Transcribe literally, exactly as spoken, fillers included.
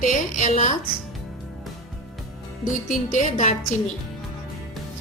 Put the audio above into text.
এলাচ, দুই তিনটে দারচিনি।